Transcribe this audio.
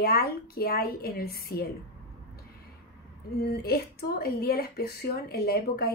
Real que hay en el cielo. Esto, el día de la expiación, en la época